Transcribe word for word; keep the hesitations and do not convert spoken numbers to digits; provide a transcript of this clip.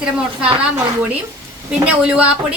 ഇച്ചിരി മൊ- സാധാ മുളക് പൊടിയും പിന്നെ ഉലുവാപ്പൊടി.